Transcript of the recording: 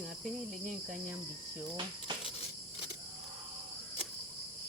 Pinili niya yung kanyang bisyo.